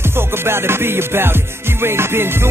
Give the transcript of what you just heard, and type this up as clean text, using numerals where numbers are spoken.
Talk about it, be about it. You ain't been doing.